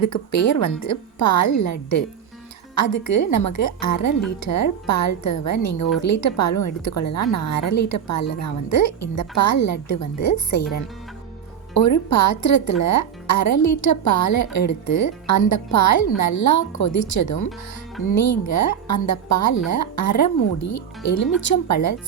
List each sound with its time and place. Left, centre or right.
0.1 s a woman's voice: left
11.7 s a woman's voice: left